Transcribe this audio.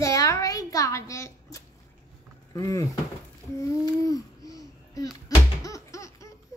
They already got it.